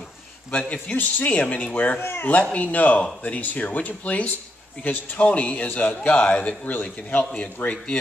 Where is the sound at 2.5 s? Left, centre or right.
Left.